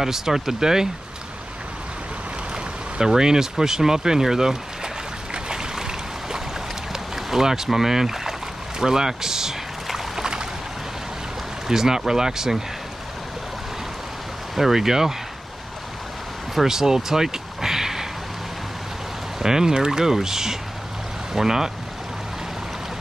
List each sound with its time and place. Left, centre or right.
0.0 s speech: centre
3.1 s speech: centre
5.3 s boat: right
8.7 s speech: centre
9.8 s boat: centre
11.6 s speech: centre
14.5 s speech: centre
16.6 s a sound: centre
19.4 s speech: centre